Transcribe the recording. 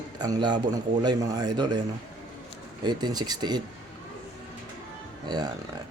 Ang labo ng kulay, mga idol. Ayan, oh. 1868. Ayan.